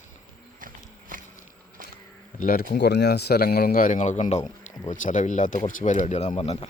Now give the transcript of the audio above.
എല്ലാവർക്കും കുറഞ്ഞ സ്ഥലങ്ങളും കാര്യങ്ങളൊക്കെ ഉണ്ടാവും. അപ്പോൾ ചിലവില്ലാത്ത കുറച്ച് പരിപാടികളാണ് പറഞ്ഞത്.